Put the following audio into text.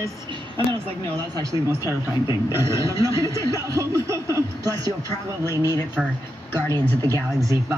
And then I was like, no, that's actually the most terrifying thing. I'm not going to take that home. Plus, you'll probably need it for Guardians of the Galaxy.